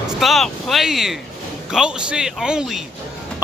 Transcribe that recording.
Stop playing. Goat shit only.